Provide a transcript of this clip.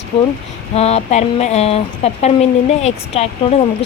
Spoon പെപ്പർമിൻറ്റിന്റെ എക്സ്ട്രാക്റ്റോട് നമുക്ക്.